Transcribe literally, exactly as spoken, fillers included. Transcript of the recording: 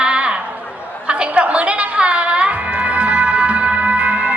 ขอเสียงปรบมือด้วยนะคะ